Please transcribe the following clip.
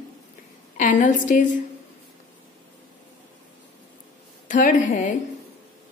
Anal stage. Third है।